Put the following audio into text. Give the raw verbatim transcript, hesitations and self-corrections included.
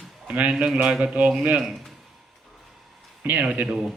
ใช่ไหมเรื่องลอยกระทงเรื่อง เนี่ยเราจะดู